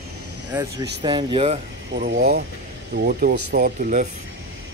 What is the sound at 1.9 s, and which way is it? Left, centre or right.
Speech, right.